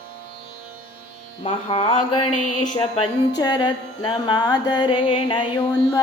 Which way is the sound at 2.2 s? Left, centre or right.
Left.